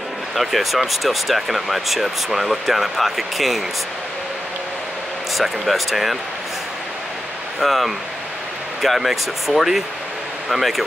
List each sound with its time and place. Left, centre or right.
0.4 s speech: centre
5.4 s speech: centre
7.6 s speech: centre